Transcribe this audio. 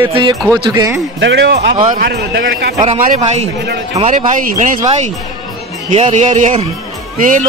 तो ये खो चुके हैं। दगड़ियों और हमारे भाई गणेश भाई, यार यार यार ये।